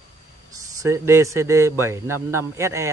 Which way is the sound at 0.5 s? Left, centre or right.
Centre.